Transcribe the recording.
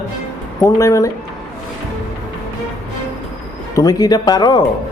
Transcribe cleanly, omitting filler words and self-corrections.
Phone নাই মানে? তুমি কি এটা পারো?